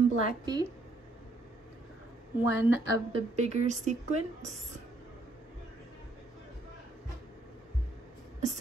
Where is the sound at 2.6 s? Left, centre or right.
Left.